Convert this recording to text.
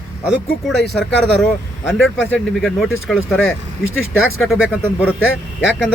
ಅದಕ್ಕೂ ಕೂಡ ಈ ಸರ್ಕಾರದವರು 100% ನಿಮಗೆ ನೋಟಿಸ್ ಕಳಿಸ್ತಾರೆ, ಇಷ್ಟಿಷ್ಟು ಟ್ಯಾಕ್ಸ್ ಕಟ್ಟಬೇಕಂತಂದು ಬರುತ್ತೆ. ಯಾಕಂದ್ರೆ.